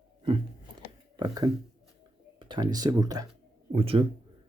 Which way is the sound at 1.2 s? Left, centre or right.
Centre.